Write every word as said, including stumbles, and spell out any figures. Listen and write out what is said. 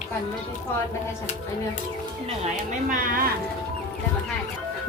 ก่อนไม่ไปพอดไปให้ฉันไปเนื้อ เหนือยังไม่มา ได้มาให้.